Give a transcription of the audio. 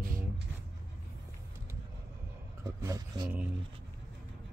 Coconut cream.